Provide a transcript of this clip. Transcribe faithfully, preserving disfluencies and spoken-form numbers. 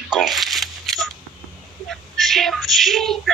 Go.